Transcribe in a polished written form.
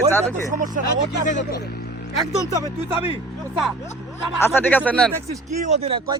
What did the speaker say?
যাবে কি? সমস্যা না, একদম যাবে, তুই যাবি। আচ্ছা ঠিক আছে, নেন। দেখছিস কি ওদের কয়।